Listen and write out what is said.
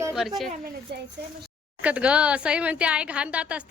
वरचे. जायचंय. ग सई म्हणते, आई घाण दात असते.